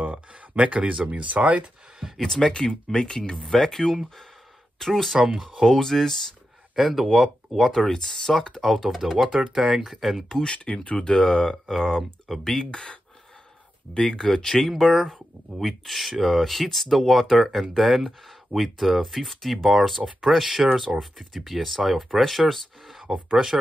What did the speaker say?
mechanism inside. It's making vacuum through some hoses, and the water is sucked out of the water tank and pushed into the a big chamber, which heats the water, and then with 50 bars of pressures or 50 psi of pressure,